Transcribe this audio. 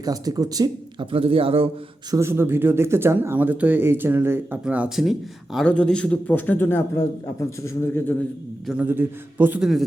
কাজটি করছি। আপনারা যদি আরও সুন্দর সুন্দর ভিডিও দেখতে চান, আমাদের তো এই চ্যানেলে আপনারা আছেনই। আরও যদি শুধু প্রশ্নের জন্য আপনারা আপনার ছোটো সুন্দরদের জন্য যদি প্রস্তুতি নিতে।